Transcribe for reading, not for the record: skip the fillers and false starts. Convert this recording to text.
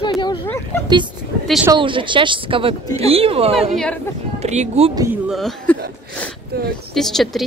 Я уже. Ты что, уже чешского пива? Наверное. Пригубила. 1300.